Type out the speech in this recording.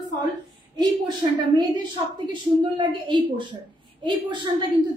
ফল। এই পোর্শনটা মেয়েদের সব থেকে সুন্দর লাগে, এই পোর্শনটা কিন্তু।